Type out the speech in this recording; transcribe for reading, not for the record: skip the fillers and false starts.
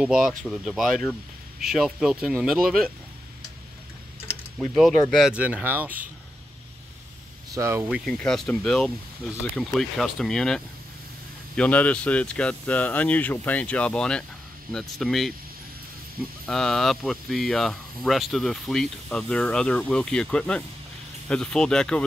Box with a divider shelf built in the middle of it. We build our beds in-house, so we can custom build. This is a complete custom unit. You'll notice that it's got the unusual paint job on it, and that's to meet up with the rest of the fleet of their other Wilke equipment. Has a full deck over